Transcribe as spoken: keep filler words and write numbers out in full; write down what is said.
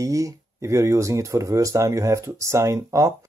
If you're using it for the first time, you have to sign up.